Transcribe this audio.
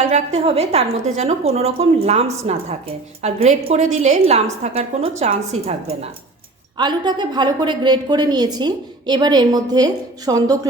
রাখতে হবে তার মধ্যে যেন কোনো রকম লামস না থাকে, আর গ্রেট করে দিলে লামস থাকার কোনো চান্সই থাকবে না। আলুটাকে ভালো করে গ্রেট করে নিয়েছি। এবার এর মধ্যে সন্দক।